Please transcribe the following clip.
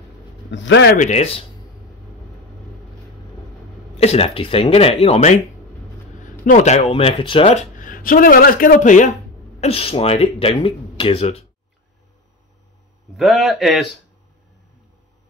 There it is. It's an hefty thing, isn't it? You know what I mean? No doubt it'll make a turd. So anyway, let's get up here and slide it down my gizzard. There is